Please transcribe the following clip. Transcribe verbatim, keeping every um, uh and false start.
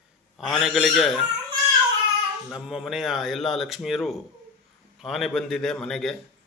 ಆನೆಗಳಿಗೆ ನಮ್ಮ ಮನೆಯ ಎಲ್ಲ ಲಕ್ಷ್ಮಿಯರು ಆನೆ ಬಂದಿದೆ ಮನೆಗೆ.